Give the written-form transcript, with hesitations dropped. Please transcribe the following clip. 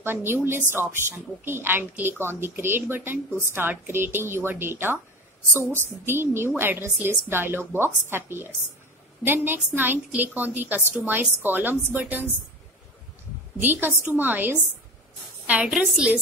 A new list option, okay, and click on the create button to start creating your data source. The new address list dialog box appears. Then next, ninth, click on the customize columns buttons. The customize address list.